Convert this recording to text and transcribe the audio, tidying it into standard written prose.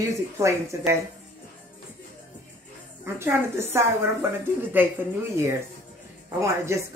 Music playing today. I'm trying to decide what I'm going to do today for New Year's. I want to just